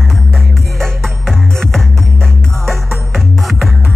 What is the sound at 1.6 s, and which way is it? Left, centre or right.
Music, centre.